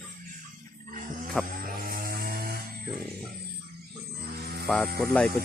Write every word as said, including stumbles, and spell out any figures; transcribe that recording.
ครับ ฝากกดไลค์กด